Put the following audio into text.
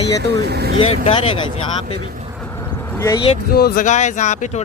ये तो ये डर है गाइस, यहाँ पे भी यही एक जो जगह है जहाँ पे थोड़ा।